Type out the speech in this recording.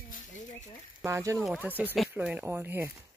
Imagine water supposed to be flowing all here.